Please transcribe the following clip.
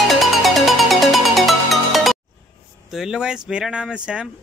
तो hello guys, मेरा नाम है सैम।